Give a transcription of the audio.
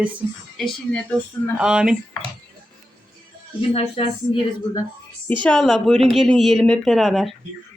Etsin. Eşinle, dostunla. Amin. Bugün haşlansın yeriz burada. İnşallah buyurun gelin yiyelim hep beraber.